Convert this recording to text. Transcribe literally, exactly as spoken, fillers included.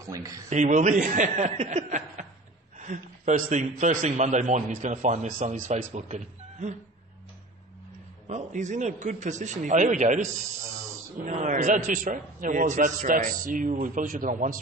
Link. He will be. First thing, first thing Monday morning, he's going to find this on his Facebook. And Well, he's in a good position. If he- oh, here we go. This No. Was that a two straight? It was. Yeah, two straight. That's that's you. We probably should have done a one.